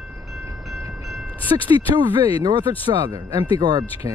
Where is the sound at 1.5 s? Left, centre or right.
Right.